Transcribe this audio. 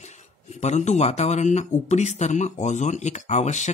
પરંતુ વાતાવરણના ઉપરી સ્તરમાં ઓઝોન એક આવશ્યક.